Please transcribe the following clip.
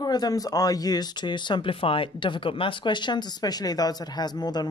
Algorithms are used to simplify difficult math questions, especially those that has more than